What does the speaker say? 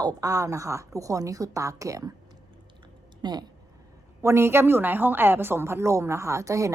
อบอ้าวนะคะ ทุกคนนี่คือตาเกม นี่ วันนี้แกมอยู่ในห้องแอร์ผสมพัดลมนะคะ จะเห็น